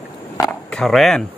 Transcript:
Keren.